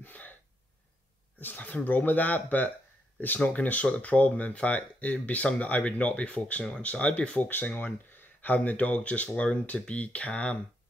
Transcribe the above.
There's nothing wrong with that, but it's not going to sort the problem. In fact, it would be something that I would not be focusing on. So I'd be focusing on having the dog just learn to be calm.